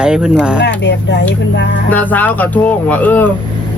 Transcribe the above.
เพิ่นว่า มาแบบใดเพิ่นว่า น้าสาวก็โทงว่าเออ